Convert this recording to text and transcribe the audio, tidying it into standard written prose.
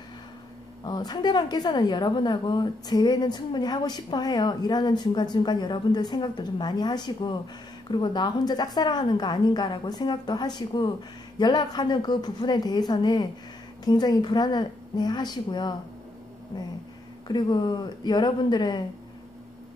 상대방께서는 여러분하고 재회는 충분히 하고 싶어 해요. 일하는 중간중간 여러분들 생각도 좀 많이 하시고, 그리고 나 혼자 짝사랑하는 거 아닌가라고 생각도 하시고, 연락하는 그 부분에 대해서는 굉장히 불안해 하시고요. 네. 그리고 여러분들은